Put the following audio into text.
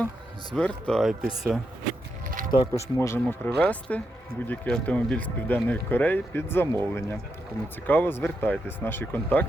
Звертайтеся. Також можемо привезти будь-який автомобіль з Південної Кореї під замовлення. Кому цікаво, звертайтесь. Наші контакти.